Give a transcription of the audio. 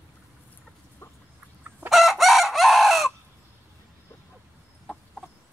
(no speech)